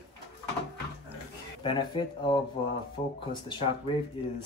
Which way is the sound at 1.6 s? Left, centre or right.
Centre.